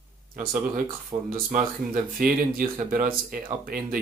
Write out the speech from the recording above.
Das habe ich wirklich vor. Und das mache ich in den Ferien, die ich ja bereits ab Ende